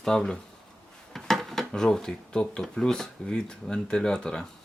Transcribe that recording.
Ставлю жовтий, тобто плюс від вентилятора.